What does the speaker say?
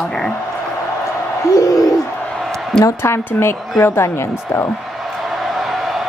No time to make grilled onions though.